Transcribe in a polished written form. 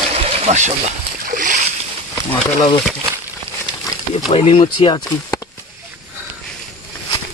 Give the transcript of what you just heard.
माशाल्लाह माशाल्लाह दोस्तों, ये पहली मच्छी आज की।